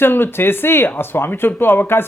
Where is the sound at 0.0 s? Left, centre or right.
Left.